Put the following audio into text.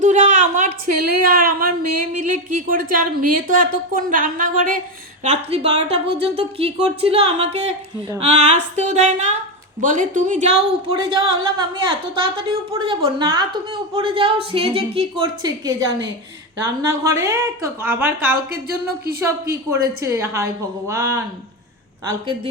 বন্ধুরা, আমার ছেলে আর আমার মেয়ে মিলে কি করেছে, আর মেয়ে তো এতক্ষণ রান্নাঘরে রাত্রি 12টা পর্যন্ত কি করছিল, আমাকে আসতেও দেয় না। বলে তুমি যাও উপরে যাও। বললাম আমি এত তাড়াতাড়ি উপরে যাব না, তুমি উপরে যাও। সে যে কি করছে কে জানে রান্নাঘরে, আবার কালকের জন্য কী সব কি করেছে, হায় ভগবান, কালকের দিন।